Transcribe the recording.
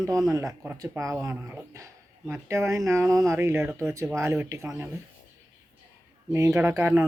തോന്നണില്ല, കുറച്ച് പാവമാണ് ആൾ. മറ്റവനാണോന്നറിയില്ല എടുത്ത് വെച്ച് വാല് വെട്ടിക്കളഞ്ഞത്. മീൻ കടക്കാരനുണ്ട്.